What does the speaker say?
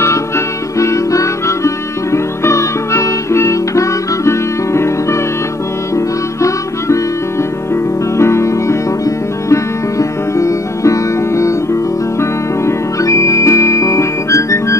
(no speech)